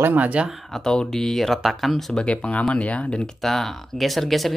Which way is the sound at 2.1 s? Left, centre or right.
Left.